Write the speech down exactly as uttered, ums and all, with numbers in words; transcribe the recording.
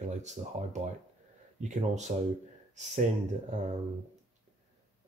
Regulates the high bite. You can also send um,